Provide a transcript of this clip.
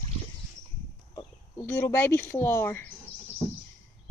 Little baby flower.